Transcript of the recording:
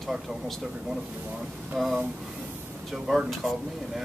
Talked to almost every one of you on. Joe Vardon called me and